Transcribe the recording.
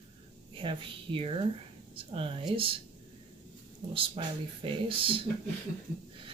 We have here his eyes, a little smiley face.